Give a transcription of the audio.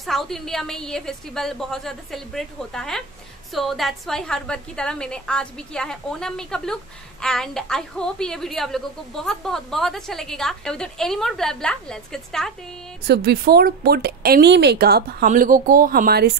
South India में ये festival बहुत ज़्यादा सेलिब्रेट होता है, so that's why हर बार की तरह मैंने आज भी किया है Onam makeup look and I hope ये वीडियो आप लोगों को बहुत बहुत बहुत अच्छा लगेगा। Without any more blah blah, let's get started. So before put any makeup हम लोगों को हमारे